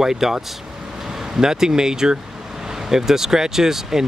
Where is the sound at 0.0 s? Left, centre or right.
Centre.